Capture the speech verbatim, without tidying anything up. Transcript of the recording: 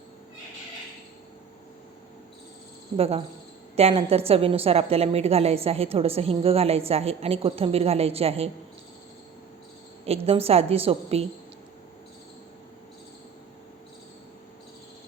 बघा, त्यानंतर चवीनुसार आपल्याला मीठ घालायचं आहे, थोडंसं हिंग घालायचं आहे आणि कोथिंबीर घालायची आहे. एकदम साधी सोपी.